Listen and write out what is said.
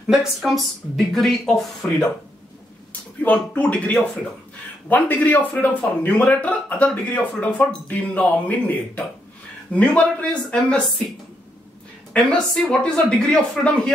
Next comes degree of freedom. We want 2 degree of freedom. 1 degree of freedom for numerator, other degree of freedom for denominator. Numerator is MSC. MSC, what is the degree of freedom here?